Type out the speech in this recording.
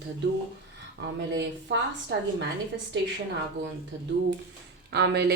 ಆಮೇಲೆ ಫಾಸ್ಟಾಗಿ ಮ್ಯಾನಿಫೆಸ್ಟೇಷನ್ ಆಗುವಂಥದ್ದು, ಆಮೇಲೆ.